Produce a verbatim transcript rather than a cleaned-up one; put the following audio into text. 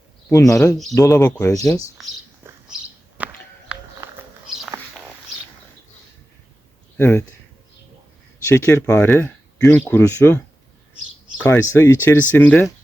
Bunları dolaba koyacağız. Evet. Şekerpare, gün kurusu, kayısı içerisinde.